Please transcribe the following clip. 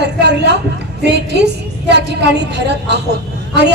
सरकारला वेठीस त्या ठिकाणी धरत आहोत आणि.